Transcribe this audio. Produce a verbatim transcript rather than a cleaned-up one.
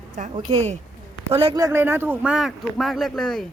จ้ะโอเค ตัวเล็กเลือกเลยนะ ถูกมาก ถูกมากเลือกเลย